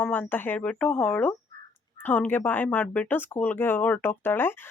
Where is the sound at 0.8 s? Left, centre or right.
Left.